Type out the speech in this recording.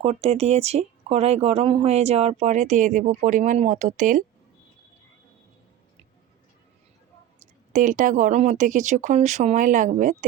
করতে দিয়েছি। কড়াই গরম হয়ে যাওয়ার পরে দিয়ে দেব পরিমাণ মতো তেল। তেলটা গরম হতে কিছুক্ষণ সময় লাগবে।